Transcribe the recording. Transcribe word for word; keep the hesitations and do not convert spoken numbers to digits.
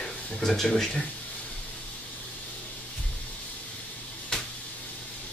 Jako ze předložte.